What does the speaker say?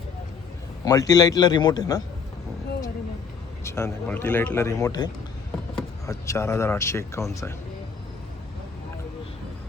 मल्टीलाईटला remote आहे ना? हो, रिमोट. छान आहे. मल्टीलाईटला रिमोट आहे. हा 4851चा आहे.